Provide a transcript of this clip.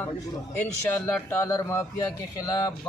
इंशाअल्लाह trawler mafia के ख़िलाफ़।